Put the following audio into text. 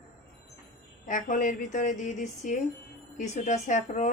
এখন এর ভিতরে দিয়ে দিচ্ছি কিছুটা স্যাফরন।